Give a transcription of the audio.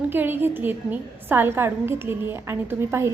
केळी घेतली आहेत मी, साल काढून घेतलेली आहे आणि तुम्ही पाहिलं.